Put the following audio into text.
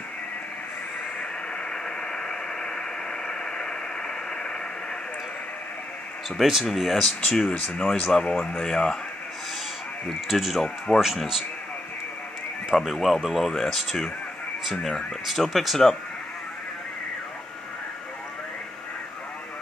So basically the S2 is the noise level, and the digital portion is probably well below the S2. It's in there, but it still picks it up.